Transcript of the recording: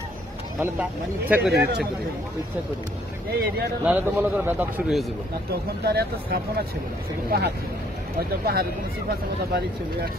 মানে ইচ্ছা করি, ইচ্ছা করি, ইচ্ছা করি, এই এরিয়াটা নাহলে তো মনে করো বেদাত শুরু হয়ে যাবে। না, তখন তার এত স্থাপনা ছিল না, শুধু পাহাড় ছিল। হয়তো পাহাড়ে কোনো সিফা সাফা বাড়ি ছিল।